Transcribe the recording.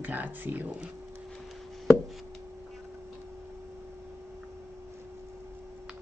Kommunikáció.